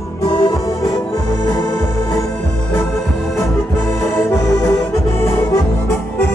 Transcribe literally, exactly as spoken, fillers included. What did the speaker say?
(no speech)